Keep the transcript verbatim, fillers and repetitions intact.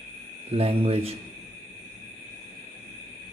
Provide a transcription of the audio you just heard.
Language.